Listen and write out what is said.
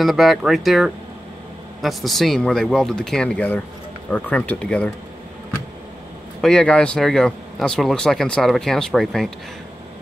In the back right there, that's the seam where they welded the can together, or crimped it together. But yeah, guys, there you go. That's what it looks like inside of a can of spray paint.